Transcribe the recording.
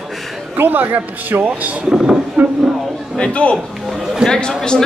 Kom maar, rapper Sjors. Hey Tom, kijk eens op je.